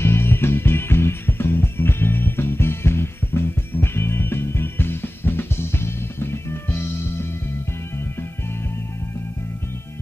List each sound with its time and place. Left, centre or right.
0.0 s music: left